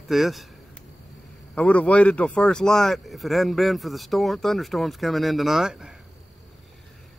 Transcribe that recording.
This. I would have waited till first light if it hadn't been for the thunderstorms coming in tonight.